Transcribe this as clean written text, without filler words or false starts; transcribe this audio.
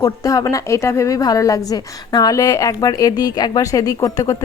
করতে হবে না, এটা ভেবেই ভালো লাগছে। নাহলে একবার এদিক একবার সেদিক করতে করতে।